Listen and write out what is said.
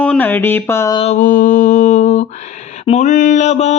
నడిపావు. ముళ్ళ.